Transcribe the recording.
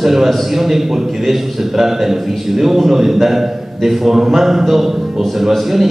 Observaciones, porque de eso se trata el oficio de uno, de andar deformando observaciones.